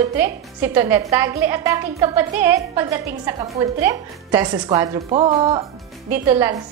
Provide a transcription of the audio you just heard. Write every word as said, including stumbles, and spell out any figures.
Trip, si Tonette Tagle at aking kapatid pagdating sa Ka-Food Trip, Tess Escuadro po. Dito lang.